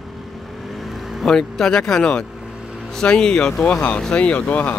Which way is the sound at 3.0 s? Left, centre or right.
Centre.